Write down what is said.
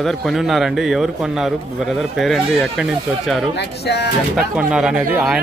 Brother కొని ఉన్నారండి. ఎవరు కొన్నారు, బ్రదర్ పేరేంది, ఎక్కడి నుంచి వచ్చారు, ఎంత కొన్నారు అనేది ఆయన.